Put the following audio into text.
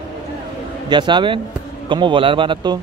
Ya saben cómo volar barato.